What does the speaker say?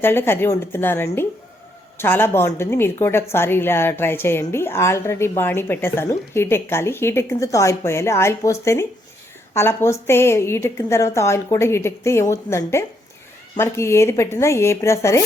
Curry వండుతున్నానండి, చాలా బాగుంటుంది. మీరు కూడా ఒకసారి ఇలా ట్రై చేయండి. ఆల్రెడీ బాణీ పెట్టేశాను, హీట్ ఎక్కాలి. హీట్ ఎక్కిన తర్వాత ఆయిల్ పోయాలి. ఆయిల్ పోస్తేనే, అలా పోస్తే హీట్ ఎక్కిన తర్వాత ఆయిల్ కూడా హీట్ ఎక్కితే ఏమవుతుందంటే మనకి ఏది పెట్టినా ఏపినా సరే.